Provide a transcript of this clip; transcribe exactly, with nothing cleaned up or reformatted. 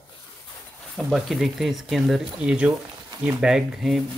अब बाकी देखते हैं इसके अंदर ये जो ये बैग है।